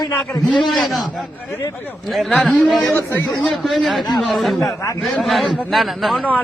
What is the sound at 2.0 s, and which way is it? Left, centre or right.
A man's voice, centre.